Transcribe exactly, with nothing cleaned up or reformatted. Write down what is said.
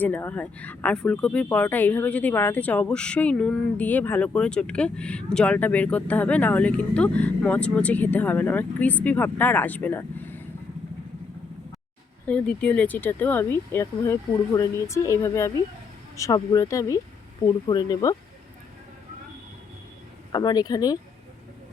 নেওয়া হয়। আর ফুলকপির পরোটা এইভাবে যদি বানাতে চাও, অবশ্যই নুন দিয়ে ভালো করে চটকে জলটা বের করতে হবে, না হলে কিন্তু মচমচে খেতে হবে না, মানে ক্রিস্পি ভাবটা আর আসবে না। দ্বিতীয় লেচিটাতেও আমি এরকমভাবে পুর ভরে নিয়েছি। এইভাবে আমি সবগুলোতে আমি পুর ভরে নেব। আমার এখানে।